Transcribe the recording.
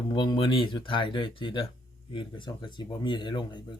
เบิ่งมื้อนี้สุดท้ายเด้อ FC เด้อ อื่นก็ช่องก็สิบ่มีให้ลงให้เบิ่ง